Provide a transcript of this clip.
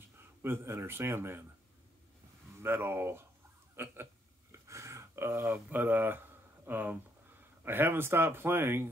with Enter Sandman. Metal. But I haven't stopped playing.